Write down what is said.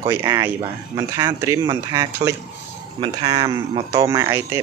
គុយអាយបាទមិនថា Dream មិនថា Click មិនថាម៉ូតូម៉ាអីទេ។